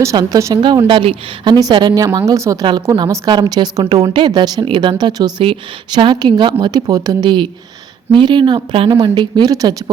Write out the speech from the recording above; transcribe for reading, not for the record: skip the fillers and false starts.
సంతోషంగా ఉండాలి అని శరణ్య మంగళసూత్రాలకు నమస్కారం చేసుకుంటూ ఉంటే దర్శన్ ఇదంతా చూసి షాకింగ్గా మతిపోతుంది. మీరే నా ప్రాణమండి, మీరు.